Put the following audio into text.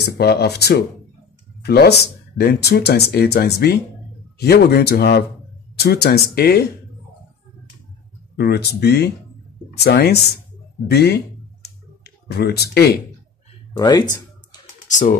To the power of 2 plus then 2 times a times b. Here we're going to have 2 times a root b times b root a, right? So